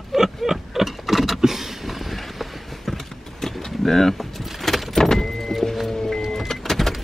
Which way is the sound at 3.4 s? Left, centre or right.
Centre.